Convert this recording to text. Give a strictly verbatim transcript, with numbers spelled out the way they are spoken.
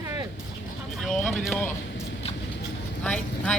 วิดีโอครับวิดีโอ ถ่ายถ่าย